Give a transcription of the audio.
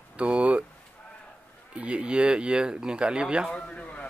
तो ये निकालिए भैया।